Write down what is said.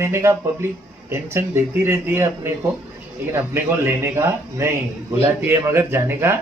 लेने का, public tension देती रहती है अपने को, लेकिन अपने को लेने का नहीं। बुलाती है मगर जाने का।